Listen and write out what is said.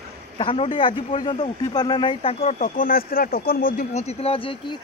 ଧାନଟି ଆଜି ପର୍ଯ୍ୟନ୍ତ ଉଠି ପାରିଲା ନାହିଁ। ତାଙ୍କର ଟୋକନ ଆସିଥିଲା, ଟୋକନ ମଧ୍ୟ ପହଞ୍ଚିଥିଲା ଯେ କି।